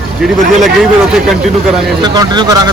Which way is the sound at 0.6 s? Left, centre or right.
Centre.